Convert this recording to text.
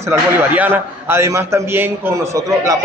Central Bolivariana. Además también con nosotros la